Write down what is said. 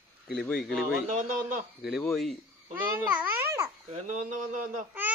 കിളി പോയി, കിളി പോയി, കിളി പോയി. വന്നോ വന്നോ വന്നോ.